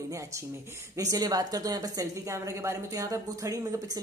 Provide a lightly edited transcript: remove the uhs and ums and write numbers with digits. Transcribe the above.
लेने अच्छी में। चलिए बात करते हैं यहाँ पे सेल्फी कैमरा के बारे में। तो यहाँ पे आपको 30 मेगापिक्सल।